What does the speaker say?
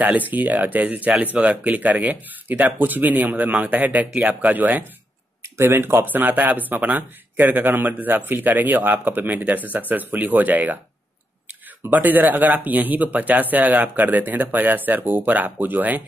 40 की, 40 पर अगर क्लिक करेंगे इधर आप कुछ भी नहीं मतलब मांगता है, डायरेक्टली आपका जो है पेमेंट का ऑप्शन आता है। आप इसमें अपना क्रेडिट कार्ड का नंबर आप फिल करेंगे और आपका पेमेंट इधर से सक्सेसफुली हो जाएगा। बट इधर अगर आप यहीं पे 50,000 अगर आप कर देते हैं तो 50,000 के ऊपर आपको जो है।